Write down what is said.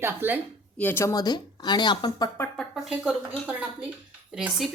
टाकलं आहे याच्यामध्ये आणि आपण पटपट पटपट हे करून घेऊ, कारण आपली रेसिपी.